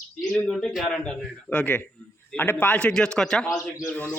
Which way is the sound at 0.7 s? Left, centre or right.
Centre.